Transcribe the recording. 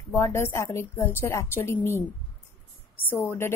What does agriculture actually mean? So the